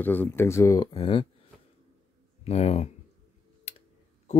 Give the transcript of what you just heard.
Da denkst du, hä? Naja.